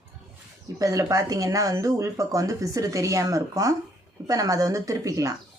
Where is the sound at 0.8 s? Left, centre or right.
Right.